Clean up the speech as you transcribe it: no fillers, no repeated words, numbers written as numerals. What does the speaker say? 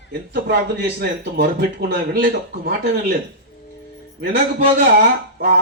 ఎంత ప్రార్థన చేసినా, ఎంత మొరపెట్టుకున్నా వినలేదు, ఒక్క మాట వినలేదు. వినకపోగా.